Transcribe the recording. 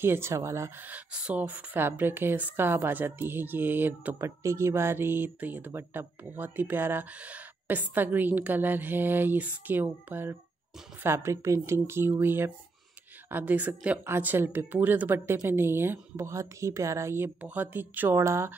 ही अच्छा वाला soft fabric है इसका। अब आ जाती है ये दुपट्टे की बारी। तो ये दुपट्टा बहुत ही प्यारा पिस्ता ग्रीन कलर है, इसके ऊपर फैब्रिक पेंटिंग की हुई है, आप देख सकते हो। आंचल पे, पूरे दुपट्टे पे नहीं है। बहुत ही प्यारा ये, बहुत ही चौड़ा।